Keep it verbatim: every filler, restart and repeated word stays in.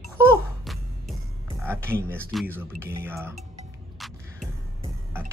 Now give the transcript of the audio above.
Whew. I can't mess these up again, y'all. I